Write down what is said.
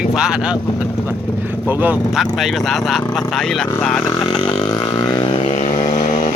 ฟ้านะ ผมก็ทักไปภาษาอีสาน